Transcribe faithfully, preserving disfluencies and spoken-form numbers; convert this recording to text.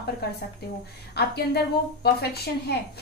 पर कर सकते हो, आपके अंदर वो परफेक्शन है।